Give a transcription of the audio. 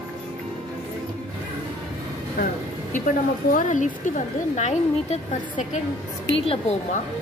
இப்போ நம்ம போகிற லிஃப்ட் வந்து 9 metre per second ஸ்பீடில் போகுமா.